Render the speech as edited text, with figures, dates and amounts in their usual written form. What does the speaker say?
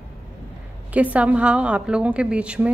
कि समहाउ आप लोगों के बीच में।